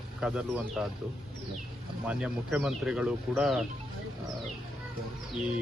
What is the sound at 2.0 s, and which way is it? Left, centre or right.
Speech, centre.